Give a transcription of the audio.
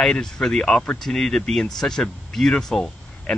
Excited for the opportunity to be in such a beautiful and